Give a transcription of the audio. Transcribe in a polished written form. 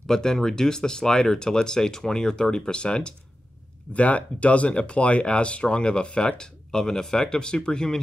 but then reduce the slider to, let's say, 20 or 30%, that doesn't apply as strong of an effect of Superhuman.